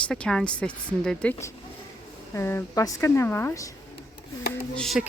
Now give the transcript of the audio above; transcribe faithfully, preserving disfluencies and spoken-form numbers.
İşte kendi seçsin dedik. Ee, başka ne var? Şu şekilde.